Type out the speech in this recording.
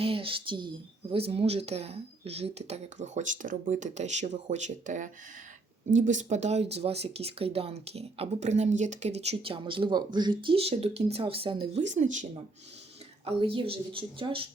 Нарешті ви зможете жити так, як ви хочете, робити те, що ви хочете. Ніби спадають з вас якісь кайданки, або принаймні є таке відчуття. Можливо, в житті ще до кінця все не визначено, але є вже відчуття,